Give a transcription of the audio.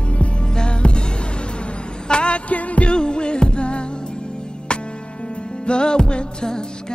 Now I can do without the winter sky.